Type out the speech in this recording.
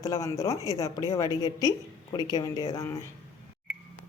வந்துடும். இதை அப்படியே வடிகட்டி குடிக்க வேண்டியதாங்க.